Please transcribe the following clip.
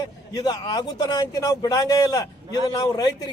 ಇದು ಆಗುತನ ಅಂತ ನಾವು ಬಿಡಂಗೇ ಇಲ್ಲ. ಇದು ನಾವು ರೈತರಿಗೆ.